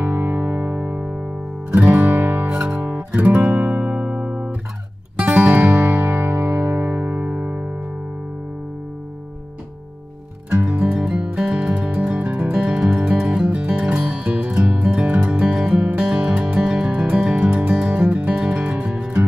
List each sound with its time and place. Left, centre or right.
0.0 s music: right
4.0 s music: centre; by 6.3 s right
6.3 s music: right
10.6 s music: right